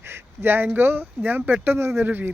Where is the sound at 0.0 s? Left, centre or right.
Right.